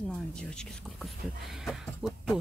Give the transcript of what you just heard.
Знаю, девочки, сколько стоит. Вот.